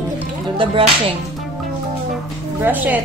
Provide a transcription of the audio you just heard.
Do the brushing. Brush it.